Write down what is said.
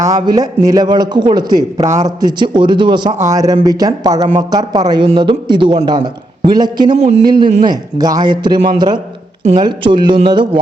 രാവിലെ നിലവിളക്ക് കൊളുത്തി പ്രാർത്ഥിച്ച് ഒരു ദിവസം ആരംഭിക്കാൻ പഴമക്കാർ പറയുന്നതും ഇതുകൊണ്ടാണ്. വിളക്കിന് മുന്നിൽ നിന്ന് ഗായത്രി മന്ത്രങ്ങൾ ചൊല്ലുന്നത്.